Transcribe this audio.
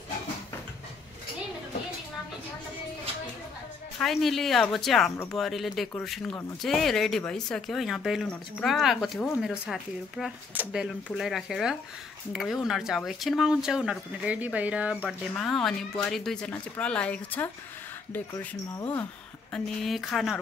Finally अब चाहिँ हाम्रो बुहारीले डेकोरेसन गर्नु चाहिँ रेडी भइसक्यो। यहाँ बेलुनहरू चाहिँ पुरा आएको थियो हो, मेरो साथीहरू पुरा बेलुन फुलाइराखेर गयो। उनीहरू चाहिँ अब एकछिनमा आउँछ, उनीहरू पनि रेडी भएर बर्थडेमा। अनि बुहारी दुईजना चाहिँ पुरा लागेको छ डेकोरेसनमा हो। अनि खानाहरू।